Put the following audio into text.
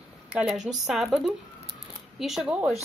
Aliás, no sábado. E chegou hoje.